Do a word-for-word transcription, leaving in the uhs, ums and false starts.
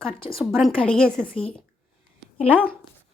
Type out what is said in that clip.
Cut శుభ్రం కడిగేసేసి ఇలా.